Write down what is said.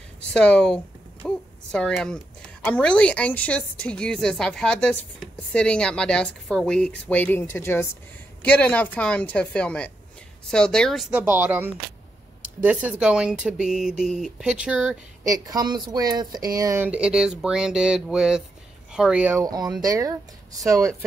So, ooh, sorry, I'm really anxious to use this. I've had this sitting at my desk for weeks waiting to just get enough time to film it. So there's the bottom. This is going to be the picture it comes with, and it is branded with Hario on there. So it